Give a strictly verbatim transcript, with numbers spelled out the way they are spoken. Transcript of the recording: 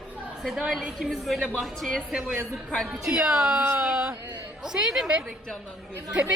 Seda ile ikimiz böyle bahçeye Sevo yazıp kalp içine Ya. almıştık. O Şey değil mi? Direkt canlandı gözümde.